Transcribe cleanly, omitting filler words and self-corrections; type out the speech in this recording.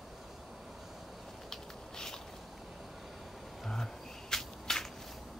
아.